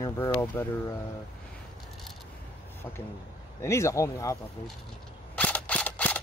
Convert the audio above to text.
Barrel, better fucking. It needs a whole new hop up, basically.